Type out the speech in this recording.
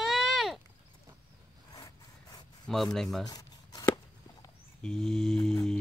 មើលនេះមើលអី។